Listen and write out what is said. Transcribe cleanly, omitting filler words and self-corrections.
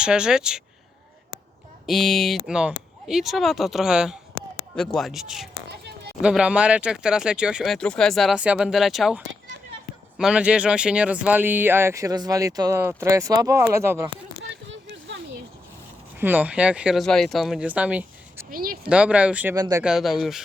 Przeżyć. I no, i trzeba to trochę wygładzić. Dobra, Mareczek teraz leci 8 metrówkę, zaraz ja będę leciał. Mam nadzieję, że on się nie rozwali, a jak się rozwali, to trochę słabo, ale dobra. Rozwali, to już z wami jeździć. No, jak się rozwali, to on będzie z nami. Ja nie chcę. Dobra, już nie będę gadał już.